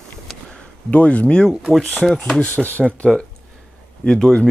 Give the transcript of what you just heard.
2.862